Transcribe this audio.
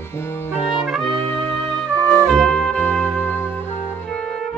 (no speech)